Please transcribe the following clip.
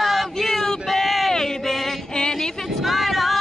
Love you, baby, and if it's quite